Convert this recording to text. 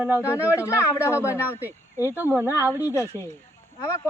તને વળી ચો આવડે હે બનાવતે? એ તો મને આવડી જશે. હવે.